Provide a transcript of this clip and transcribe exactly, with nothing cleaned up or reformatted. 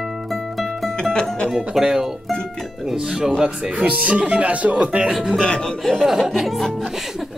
もうこれを、うん、小学生が。不思議な少年だよね。